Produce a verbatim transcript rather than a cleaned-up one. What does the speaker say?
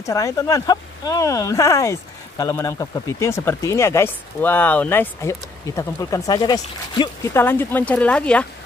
Caranya teman-teman. Hop. Hmm, nice. Kalau menangkap kepiting seperti ini ya guys. Wow, nice. Ayo kita kumpulkan saja guys. Yuk kita lanjut mencari lagi ya.